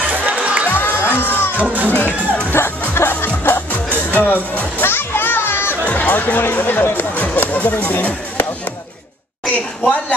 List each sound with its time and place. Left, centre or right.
0.0 s crowd: right
0.7 s crowd: left
1.6 s speech: right
2.5 s music: left
3.4 s music: left
4.8 s children playing: left
5.9 s speech: left
9.5 s a woman's voice: left